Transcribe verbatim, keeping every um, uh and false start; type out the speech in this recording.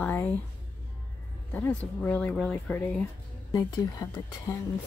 That is really, really pretty. They do have the tins.